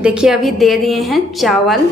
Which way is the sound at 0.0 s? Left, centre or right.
Centre.